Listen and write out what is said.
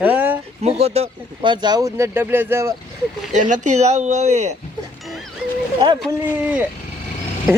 હા, મૂકો તો, પણ જાવું જ નથી ડબલે જવા. એ નથી જાવું હવે. એ ફૂલી.